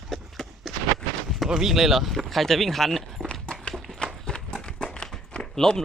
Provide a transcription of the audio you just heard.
โอ้ยวิ่งเลยเหรอ ใครจะวิ่งทันเนี่ย ล้ม